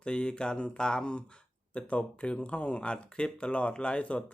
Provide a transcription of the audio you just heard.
ตีกันตามไปตบถึงห้องอัดคลิปตลอดไลฟ์สด